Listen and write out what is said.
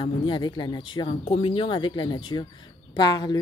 Harmonie avec la nature, en communion avec la nature, parle.